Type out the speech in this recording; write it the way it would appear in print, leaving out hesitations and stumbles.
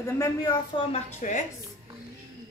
The Memory R4 mattress.